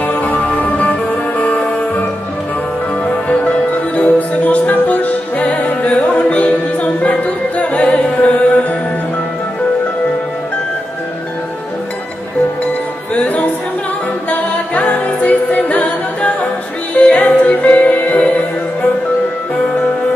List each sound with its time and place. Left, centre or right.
0.0 s music: left
3.1 s music: left
13.1 s music: left
14.3 s a capella: left
16.9 s music: left